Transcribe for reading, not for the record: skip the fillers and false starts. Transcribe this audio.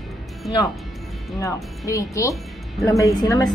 No, no. ¿Viste? La medicina me